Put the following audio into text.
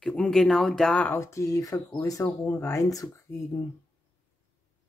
Um genau da auch die Vergrößerung reinzukriegen.